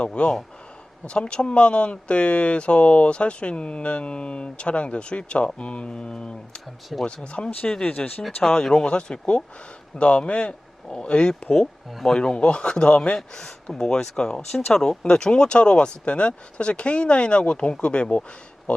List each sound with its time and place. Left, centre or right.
0.0 s speech: left
5.9 s speech: left
6.9 s speech: centre
7.3 s speech: left
8.4 s speech: centre; by 13.0 s left
13.1 s speech: centre
14.5 s speech: centre
15.1 s speech: left